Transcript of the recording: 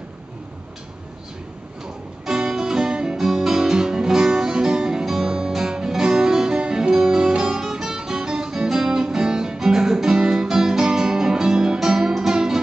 1, 2, 3, 4.